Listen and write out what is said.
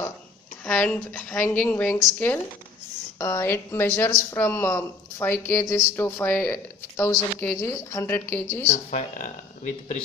Hand hanging weighing scale. It measures from 5 kgs to 5000 kgs, 100 kgs. With.